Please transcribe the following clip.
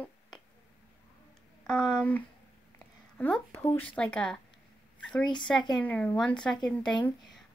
I'm gonna post like a 3-second or 1 second thing.